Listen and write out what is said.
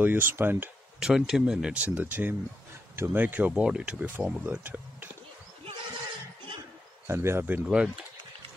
You spend 20 minutes in the gym to make your body to be formulated. And we have been read.